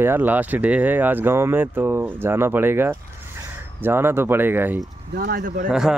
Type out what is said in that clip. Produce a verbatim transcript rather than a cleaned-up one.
यार last day है आज गांव में, तो जाना पड़ेगा, जाना तो पड़ेगा ही। जाना ही तो पड़ेगा।